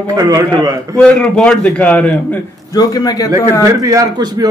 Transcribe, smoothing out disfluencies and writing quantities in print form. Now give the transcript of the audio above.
Convert हुआ है। वो रोबोट दिखा रहे हैं हमें, जो कि मैं कहता हूँ। लेकिन फिर भी यार कुछ भी।